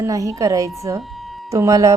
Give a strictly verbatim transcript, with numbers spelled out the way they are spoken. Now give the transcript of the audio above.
नाही करायचं. तुम्हाला.